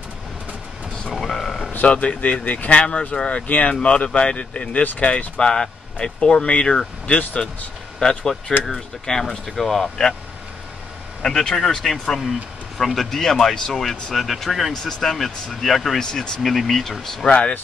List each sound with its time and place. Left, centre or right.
1.2 s a sound: centre
1.9 s speech: left
5.4 s speech: centre
7.1 s speech: left
8.0 s speech: centre
11.2 s speech: centre
14.7 s speech: centre
16.4 s speech: centre
17.3 s speech: left